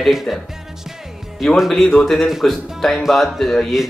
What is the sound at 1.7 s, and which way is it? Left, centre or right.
Speech, centre.